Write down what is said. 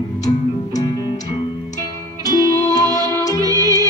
Buồn.